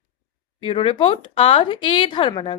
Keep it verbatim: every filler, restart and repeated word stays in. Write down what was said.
Bureau report, R A Dharmanagar.